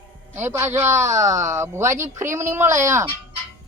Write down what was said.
એ પાછો આ ભુવાજી ફ્રી નહીં મળે એમ.